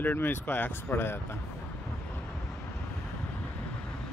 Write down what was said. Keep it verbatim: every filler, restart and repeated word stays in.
में इसको एक्स पढ़ा जाता है।